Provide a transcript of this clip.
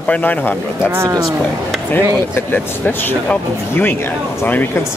By 900, that's the display. Great. Let's check out the viewing angles. I mean, we can